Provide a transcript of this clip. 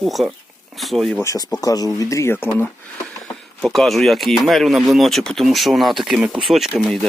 Уха соєва, зараз покажу у відрі, як вона. Покажу, як її мелю на млиночок, тому що вона такими кусочками йде.